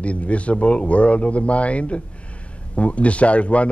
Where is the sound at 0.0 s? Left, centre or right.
Left.